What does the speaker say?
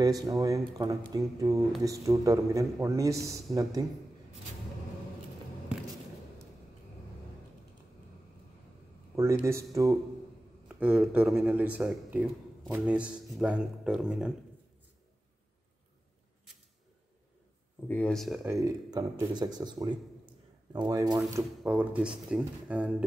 Guys, now I am connecting to these two terminal. One is nothing, only these two terminal is active, one is blank terminal. Okay guys, I connected successfully. Now I want to power this thing, and